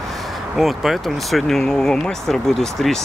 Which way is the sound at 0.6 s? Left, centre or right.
Centre.